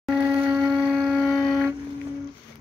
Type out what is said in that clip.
(no speech)